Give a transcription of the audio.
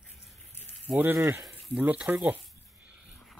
모래를 물로 털고.